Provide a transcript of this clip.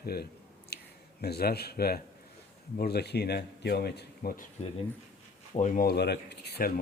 Mezar ve buradaki yine geometrik motiflerin oyma olarak bitkisel.